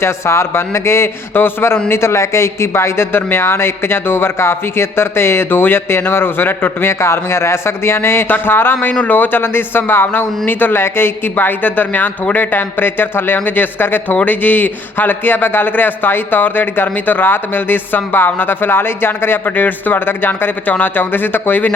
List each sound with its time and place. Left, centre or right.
0.0 s speech: left
1.9 s a man's voice: left